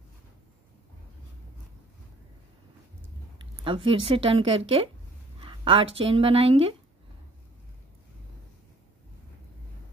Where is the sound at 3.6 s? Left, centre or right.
Centre.